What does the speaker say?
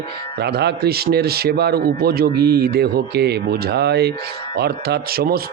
রাধাকৃষ্ণের সেবার উপযোগী দেহকে বোঝায়। অর্থাৎ সমস্ত।